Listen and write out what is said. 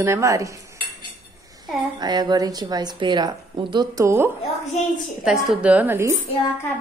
Né, Mari? É. Aí agora a gente vai esperar o doutor. Gente, que tá estudando ali. Eu acabei.